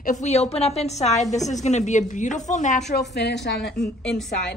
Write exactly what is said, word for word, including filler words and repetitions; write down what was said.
If we open up inside, this is gonna be a beautiful natural finish on the inside.